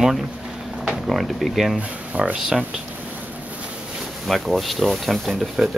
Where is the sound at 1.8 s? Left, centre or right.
Right.